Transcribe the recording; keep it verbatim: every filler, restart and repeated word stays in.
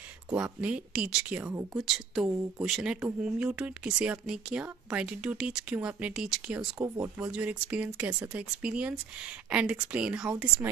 को आपने टीच किया हो कुछ। तो क्वेश्चन है, to whom you taught, किसे आपने किया, why did you teach, क्यों आपने टीच किया उसको, what was your experience, कैसा था experience, and explain how this.